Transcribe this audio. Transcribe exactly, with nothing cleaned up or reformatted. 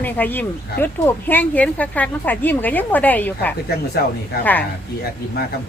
นี่ค่ะยิ้ม ครับ จุดธูปแห้งเห็นคักๆนะคะยิ้มก็ยังบ่ได้อยู่ค่ะ คือจังมื้อเช้านี่ครับ ค่ะ อ่าที่แอดยิมมาทำ